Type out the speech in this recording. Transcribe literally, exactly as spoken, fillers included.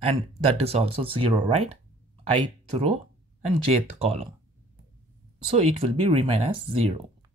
And that is also zero, right? Ith row and jth column. So it will be remain as zero.